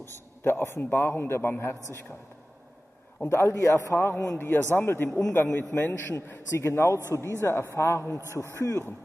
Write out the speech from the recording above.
Der Offenbarung der Barmherzigkeit. Und all die Erfahrungen, die er sammelt im Umgang mit Menschen, sie genau zu dieser Erfahrung zu führen.